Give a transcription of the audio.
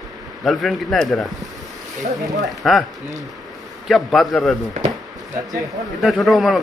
Girlfriend कितना है तेरा? एक भी नहीं। हाँ? नहीं। क्या बात कर रहा है तू? सच्ची। इतना छोटा उम्र में।